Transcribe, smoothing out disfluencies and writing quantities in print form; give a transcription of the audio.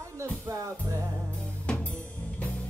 About that.